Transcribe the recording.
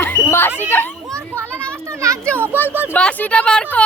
বাঁশিটা, বাঁশিটা বার কর।